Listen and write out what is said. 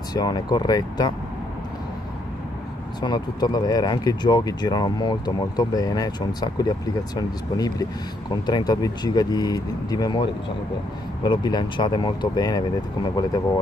Corretta, sono tutto ad avere, anche i giochi girano molto molto bene, c'è un sacco di applicazioni disponibili con 32 GB di memoria, diciamo che ve lo bilanciate molto bene, vedete come volete voi.